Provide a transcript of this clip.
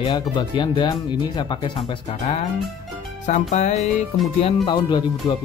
Saya kebagian dan ini saya pakai sampai sekarang. Sampai kemudian tahun 2020.